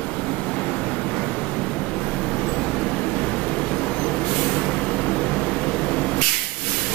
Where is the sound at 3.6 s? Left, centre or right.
Centre.